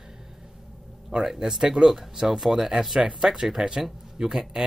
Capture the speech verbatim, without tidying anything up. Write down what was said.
All right, let's take a look. So for the abstract factory pattern, you can add